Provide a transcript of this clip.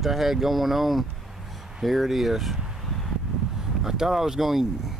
I had going on. Here it is. I thought I was going